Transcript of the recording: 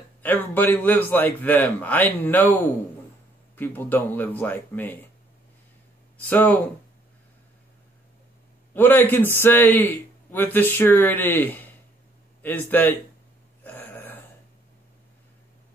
Everybody lives like them. I know people don't live like me. So, what I can say with assurity is that